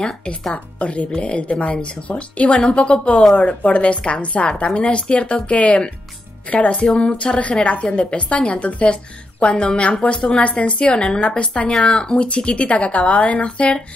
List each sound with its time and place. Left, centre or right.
0.7 s speech: left
7.6 s speech: left